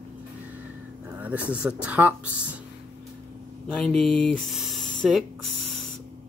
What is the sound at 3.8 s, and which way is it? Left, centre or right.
Speech, centre.